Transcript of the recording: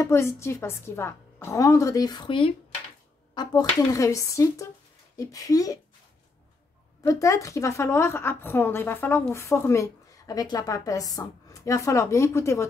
Positif parce qu'il va rendre des fruits, apporter une réussite. Et puis, peut-être qu'il va falloir apprendre, il va falloir vous former avec la papesse. Il va falloir bien écouter votre